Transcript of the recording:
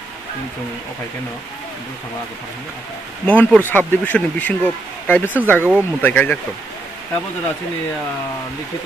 Chwng okhai kheno bwskango aguk thangnai asa. Mohanpur sub division ni bisingo kaibwswk jagao mwtai kaijak tong? Tabo jora chini likhito.